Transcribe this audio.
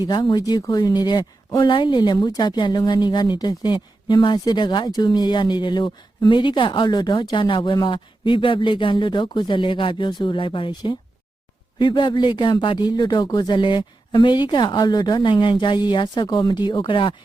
ကငွေကြေးခိုးယူနေတဲ့အွန်လိုင်းလိမ်လည်မှုကျားဖြန့်လုပ်ငန်းတွေကနေတဆင့်မြန်မာစစ်တပ်ကအကျိုးအမြတ်ရနေတယ်လို့အမေရိကန်အောက်လွှတ်တော်ကြားနာပွဲမှာ Republican လွှတ်တော်ကိုယ်စားလှယ်ကပြောဆိုလိုက်ပါတယ်ရှင်။ Republican ပါတီလွှတ်တော်ကိုယ်စားလှယ်အမေရိကန်အောက်လွှတ်တော်နိုင်ငံခြားရေးရာဆပ်ကော်မတီဥက္ကဋ္ဌ။